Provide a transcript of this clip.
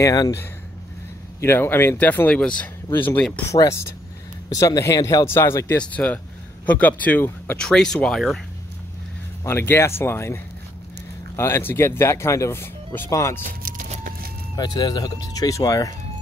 And, you know, I mean, definitely was reasonably impressed with something the handheld size like this to hook up to a trace wire on a gas line, and to get that kind of response. All right, so there's the hook up to the trace wire.